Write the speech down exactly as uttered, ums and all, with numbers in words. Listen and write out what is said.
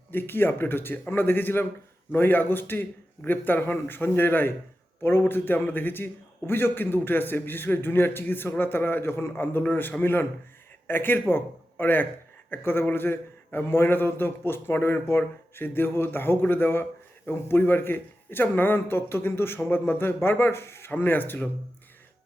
যে কী আপডেট হচ্ছে। আমরা দেখেছিলাম নয়ই আগস্টই গ্রেপ্তার হন সঞ্জয় রায়। পরবর্তীতে আমরা দেখেছি অভিযোগ কিন্তু উঠে আসছে, বিশেষ করে জুনিয়র চিকিৎসকরা তারা যখন আন্দোলনে সামিল হন, একের পর আর এক এক কথা বলেছে ময়নাতদন্ত পোস্টমর্টমের পর সেই দেহ দাহ করে দেওয়া এবং পরিবারকে, এসব নানান তথ্য কিন্তু সংবাদ মাধ্যমে বারবার সামনে আসছিল।